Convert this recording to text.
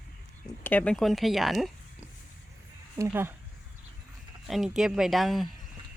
แกเป็นคนขยัน นี่ค่ะ อันนี้เก็บไว้ดัง